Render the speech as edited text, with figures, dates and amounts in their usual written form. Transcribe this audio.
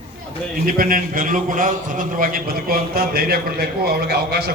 ಅಂದ್ರೆ ಇಂಡಿಪೆಂಡೆಂಟ್ ಗರ್ಲು ಕೂಡ ಸ್ವತಂತ್ರವಾಗಿ ಬದುಕುವಂತ ಧೈರ್ಯ ಕೊಡಬೇಕು, ಅವಳಿಗೆ ಅವಕಾಶ.